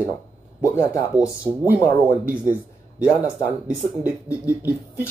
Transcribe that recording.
You know. But me I talk about swim around business. Do you understand? The fish.